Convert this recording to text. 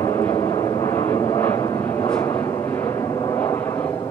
(no speech)